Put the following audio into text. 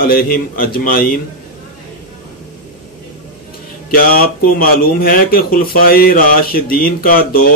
अलैहिम अजमाइन। क्या आपको मालूम है कि खुलफ़ाए राशिदीन का दौर